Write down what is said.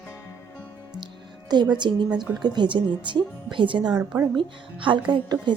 তো এবার চিংড়ি মাছগুলোকে ভেজে নিচ্ছি। ভেজে নেওয়ার পর আমি হালকা একটু ভেজে।